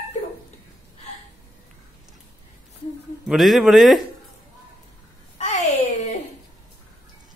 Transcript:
Berdiri, berdiri.